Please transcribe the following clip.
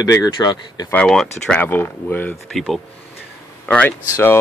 A bigger truck if I want to travel with people. All right, so